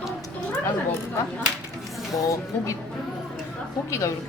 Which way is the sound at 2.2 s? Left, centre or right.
Left.